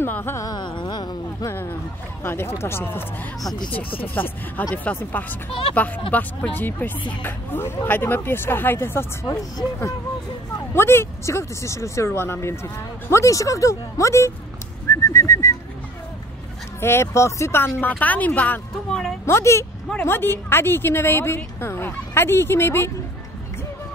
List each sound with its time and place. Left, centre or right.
0.0 s speech: left
0.6 s music: left
1.4 s a sound: left
2.2 s speech: left
4.1 s speech: left
6.1 s speech: left
10.7 s speech: left
14.9 s bird: left
16.8 s speech: left
18.9 s speech: centre
19.2 s speech: left